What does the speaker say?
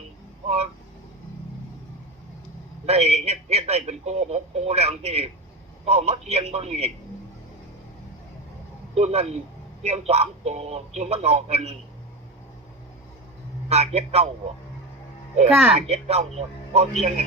พอได้เฮ็ดได้เป็นคู่หกคู่แล้วจังซี่ ก็มาเสี่ยงเบิ่งอีก ตัวนั้นเสี่ยงสามตัว ตัวมันออกกัน 579 บ่ เออ ค่ะ 579 หมด พอเสี่ยง